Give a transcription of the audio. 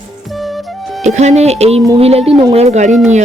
এখানে এই মহিলাটি নোংরার গাড়ি নিয়ে।